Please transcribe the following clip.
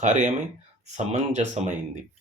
కార్యమే సమంజసమైంది.